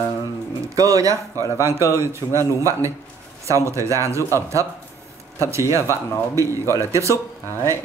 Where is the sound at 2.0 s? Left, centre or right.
Right.